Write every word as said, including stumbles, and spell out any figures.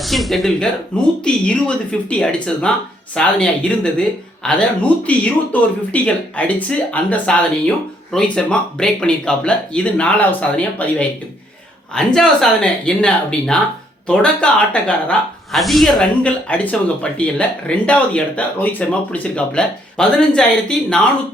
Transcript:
சச்சின் தெண்டுல்கர் நூற்றி இருபது ஃபிஃப்டி அடித்தது தான் சாதனையாக இருந்தது. அதை நூற்றி இருபத்தோரு ஃபிஃப்டிகள் அடித்து அந்த சாதனையும் ரோஹித் சர்மா பிரேக் பண்ணியிருக்காப்புல. இது நாலாவது சாதனையாக பதிவாயிருக்குது. அஞ்சாவது சாதனை என்ன அப்படின்னா, தொடக்க ஆட்டக்காரராக அதிக ரன்கள் அடித்தவங்க பட்டியலில் ரெண்டாவது இடத்த ரோஹித் சர்மா பிடிச்சிருக்காப்புல. பதினஞ்சாயிரத்தி நானூற்றி.